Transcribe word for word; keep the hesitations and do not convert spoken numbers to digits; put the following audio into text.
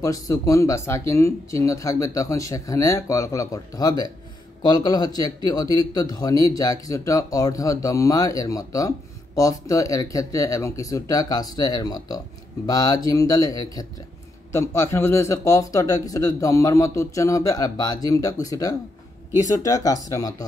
সুকুন বা সাকিন চিহ্ন থাকবে তখন সেখানে কলকলা করতে হবে। কলকলা হচ্ছে একটি অতিরিক্ত ধ্বনি যা কিছুটা অর্ধ দম্মা এর মতো কফত এর ক্ষেত্রে এবং কিছুটা কাসরা এর মতো বা জিমদালে এর ক্ষেত্রে। তো এখানে বুঝতে পারছি কফতটা কিছুটা দম্মার মতো উচ্চারণ হবে আর বা জিমটা কিছুটা কিছুটা কাসরার মতো।